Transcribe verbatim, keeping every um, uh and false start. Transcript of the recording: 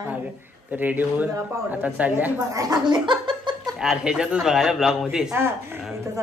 मागं. तर रेडी होऊन आता चालल्या. यार, ह्याच्यातच बघायला ब्लॉग मध्ये. हा, इथं.